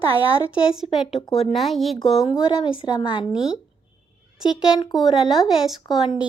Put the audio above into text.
తయారు చేసి పెట్టుకున్న ఈ గోంగూర మిశ్రమాన్ని చికెన్ కూరలో వేసుకోండి.